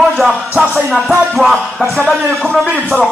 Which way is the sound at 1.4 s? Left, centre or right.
Centre.